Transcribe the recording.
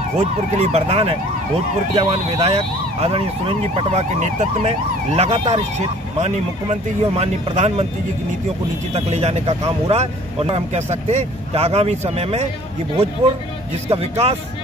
भोजपुर के लिए वरदान है। भोजपुर के जवान विधायक आदरणीय सुरेंद्र जी पटवा के नेतृत्व में लगातार इस क्षेत्र माननीय मुख्यमंत्री जी और माननीय प्रधानमंत्री जी की नीतियों को नीचे तक ले जाने का काम हो रहा है। और हम कह सकते हैं कि आगामी समय में ये भोजपुर जिसका विकास